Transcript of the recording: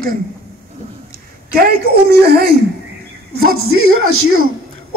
Kijk om je heen. Wat zie je als je